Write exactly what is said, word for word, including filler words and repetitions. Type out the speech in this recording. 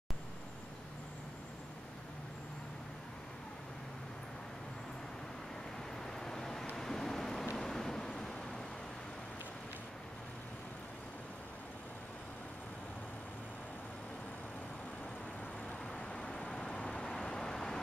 (no speech)